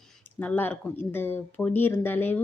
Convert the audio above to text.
நல்லாயிருக்கும். இந்த பொடி இருந்தாலே.